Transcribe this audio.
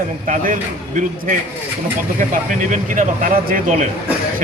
এবং তাদের বিরুদ্ধে কোনো পদক্ষেপ আপনি নেবেন কিনা, বা তারা যে দলের।